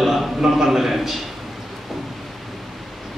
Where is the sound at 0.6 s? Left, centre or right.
Centre.